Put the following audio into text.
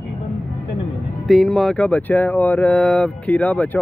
3 माह का बच्चा है और खीरा बच्चा।